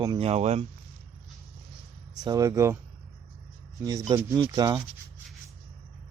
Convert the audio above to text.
Zapomniałem całego niezbędnika.